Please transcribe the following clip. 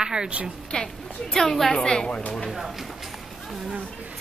I heard you. Okay. Tell me what I said.